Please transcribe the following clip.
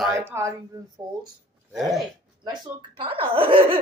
Tripod even folds. Yeah. Hey, nice little katana.